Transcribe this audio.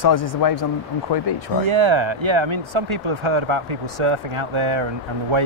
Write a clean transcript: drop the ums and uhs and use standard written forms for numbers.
Sizes the waves on Quoy Beach, right? Yeah. I mean, some people have heard about people surfing out there and the